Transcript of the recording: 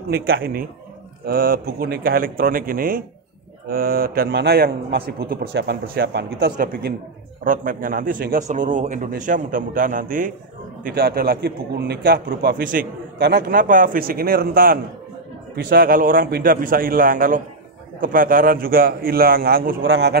Nikah ini, buku nikah elektronik ini, dan mana yang masih butuh persiapan-persiapan. Kita sudah bikin roadmap-nya nanti sehingga seluruh Indonesia mudah-mudahan nanti tidak ada lagi buku nikah berupa fisik. Karena kenapa fisik ini rentan? Bisa kalau orang pindah bisa hilang, kalau kebakaran juga hilang, hangus, orang akan.